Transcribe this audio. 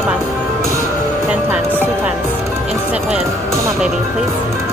Come on. 10 times, 2 times. Instant win. Come on, baby, please.